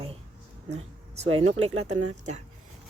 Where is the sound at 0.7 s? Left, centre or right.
Right.